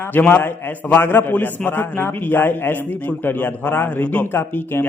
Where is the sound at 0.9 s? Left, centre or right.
Left.